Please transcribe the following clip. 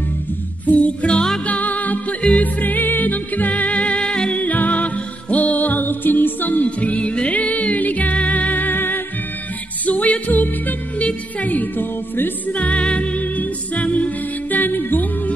Ho klaga på ufred om kvelda og allting som trivelig er. Så jeg tok nok litt feil på fru Svendsen den.